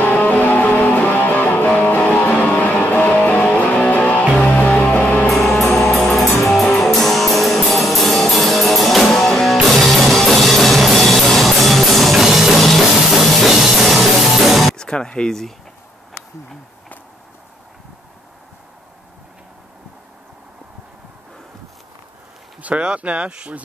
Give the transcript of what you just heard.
It's kind of hazy. Hurry up, Nash.